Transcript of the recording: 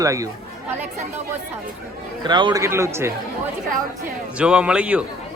લાગ્યું? કલેક્શન તો બહુ જ સારું છે. ક્રાઉડ કેટલું જ છે? બહુ જ ક્રાઉડ છે. જોવા મળી ગયું?